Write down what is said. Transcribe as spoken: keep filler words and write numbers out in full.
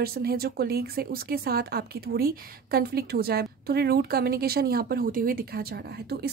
Person है, जो colleagues है, उसके साथ आपकी थोड़ी कन्फ्लिक्ट हो जाए, थोड़ी रूड कम्युनिकेशन यहाँ पर होते हुए दिखा जा रहा है। तो इस।